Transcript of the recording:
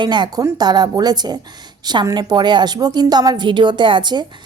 না এখন, তারা বলেছে সামনে পরে আসবো, কিন্তু আমার ভিডিওতে আছে।